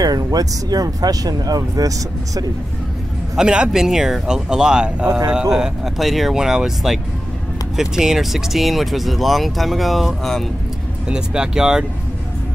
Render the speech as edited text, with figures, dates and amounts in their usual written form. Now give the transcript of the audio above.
And what's your impression of this city? I mean, I've been here a lot. Okay, cool. I played here when I was like 15 or 16, which was a long time ago, in this backyard.